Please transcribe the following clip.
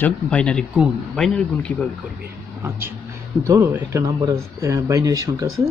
Binary গুণ। Binary গুণ কিভাবে করবে? আচ্ছা, ধরো একটা নাম্বার বাইনারি সংখ্যা আছে।